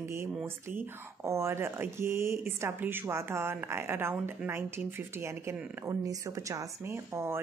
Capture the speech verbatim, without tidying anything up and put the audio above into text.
Mostly. और ये establish हुआ था around nineteen fifty, यानी कि उन्नीस सौ पचास में। और।